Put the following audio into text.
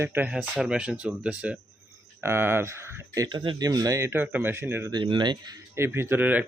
একটা hatcher machine চলতেছে। আর এটাতে ডিম নাই, এটাও একটা মেশিন, এটাতে ডিম নাই। এই ভিতরের।